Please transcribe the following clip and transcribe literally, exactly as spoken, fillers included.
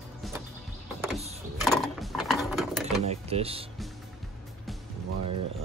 Let's connect this wire.